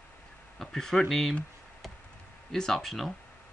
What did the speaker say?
A preferred name is optional.